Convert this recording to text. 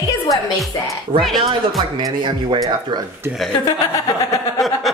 Is what makes it. Right now I look like Manny MUA after a day.